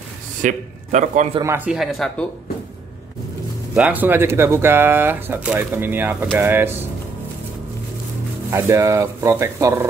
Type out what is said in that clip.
Sip, terkonfirmasi hanya satu. Langsung aja kita buka satu item ini apa guys. Ada protektor.